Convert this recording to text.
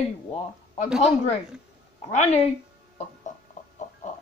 You are. I'm hungry. Granny.